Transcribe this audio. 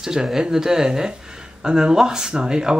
Yesterday in the day, and then last night I